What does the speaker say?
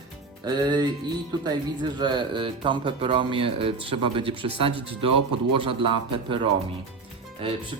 I tutaj widzę, że tą peperomię trzeba będzie przesadzić do podłoża dla peperomii. Przy